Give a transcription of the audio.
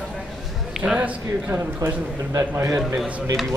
Can I ask you kind of a question that's been back in my head, maybe.